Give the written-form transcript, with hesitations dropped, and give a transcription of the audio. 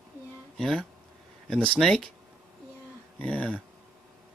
Yeah. Yeah? And the snake? Yeah. Yeah.